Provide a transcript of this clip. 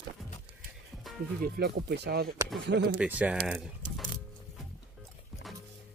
Yo soy el flaco pesado. Flaco pesado.